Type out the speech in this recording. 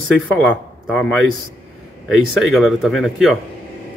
Sei falar, tá? Mas é isso aí, galera. Tá vendo aqui, ó?